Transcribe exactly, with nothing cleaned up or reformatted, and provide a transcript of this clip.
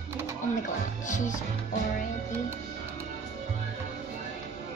Oh my god, she's already.